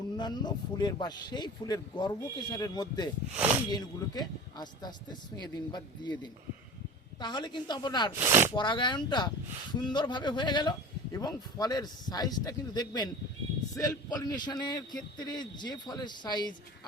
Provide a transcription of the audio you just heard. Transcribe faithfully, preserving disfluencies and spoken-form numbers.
অন্যান্য ফুলের বা সেই ফুলের গর্ভকেশরের মধ্যে এই রেণুগুলোকে আস্তে আস্তে শুয়ে দিন বা দিয়ে দিন। তাহলে কিন্তু আপনার পরাগায়নটা সুন্দরভাবে হয়ে গেল এবং ফলের সাইজটা কিন্তু দেখবেন সেলফ পলিনেশনের ক্ষেত্রে যে ফলের সাইজ।